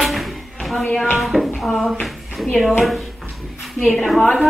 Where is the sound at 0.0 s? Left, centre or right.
Centre.